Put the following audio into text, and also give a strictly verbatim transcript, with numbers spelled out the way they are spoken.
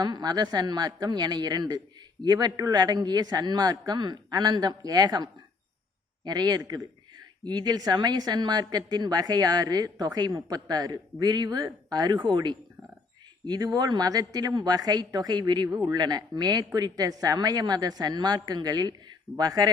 மத சன்மார்க்கம் என இரண்டு. இவற்றுள் அடங்கிய சன்மார்க்கம் அனந்தம், ஏகம் நிறைய இருக்குது. இதில் சமய சன்மார்க்கத்தின் வகை ஆறு, தொகை முப்பத்தாறு, விரிவு அறுகோடி. இதுபோல் மதத்திலும் வகை, தொகை, விரிவு உள்ளன. மேற்குறித்த சமய மத சன்மார்க்கங்களில் வகர.